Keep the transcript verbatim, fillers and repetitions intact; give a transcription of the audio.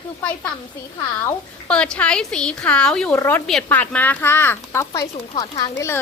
คือไฟต่ำสีขาว เปิดใช้สีขาวอยู่รถเบียดปาดมาค่ะต๊อปไฟสูงขอทางได้เลย